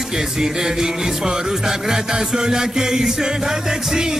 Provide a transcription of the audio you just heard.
Και εσύ δεν δίνεις φόρους, τα κρατάς όλα και είσαι. Τα δεξί.